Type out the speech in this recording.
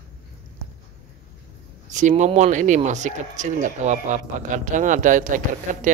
Si Momon ini masih kecil, nggak tahu apa-apa. Kadang ada tiger cat dia.